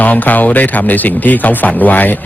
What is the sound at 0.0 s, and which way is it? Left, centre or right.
A man's voice, left.